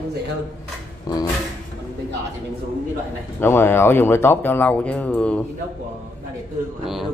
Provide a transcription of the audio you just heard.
Nó rẻ hơn. Ừ. Còn mình ở thì mình dùng cái loại này. Đúng rồi, ở dùng loại tốt cho lâu chứ. Inox của 304 của Ừ.